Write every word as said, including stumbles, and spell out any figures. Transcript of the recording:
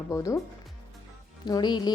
ಮಾಡ್ಬೋದು. ನೋಡಿ ಇಲ್ಲಿ.